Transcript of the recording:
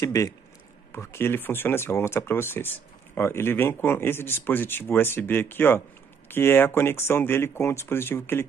Porque ele funciona assim, ó, vou mostrar para vocês. Ó, ele vem com esse dispositivo USB aqui, ó, que é a conexão dele com o dispositivo que ele